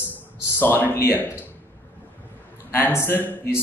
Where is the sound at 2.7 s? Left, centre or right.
Left.